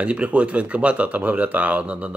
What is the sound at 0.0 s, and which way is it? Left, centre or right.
Speech, right.